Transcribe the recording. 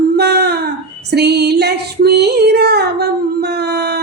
Sri Lakshmi Ravamma.